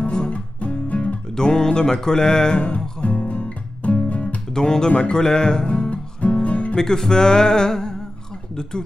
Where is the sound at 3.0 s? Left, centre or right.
Left.